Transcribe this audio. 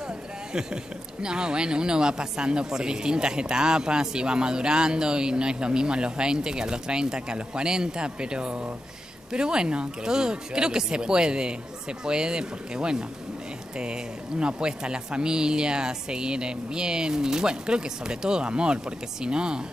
No, bueno, uno va pasando por distintas etapas y va madurando y no es lo mismo a los 20 que a los 30 que a los 40, pero bueno, todo creo que se puede porque bueno, uno apuesta a la familia, a seguir bien y bueno, creo que sobre todo amor, porque si no.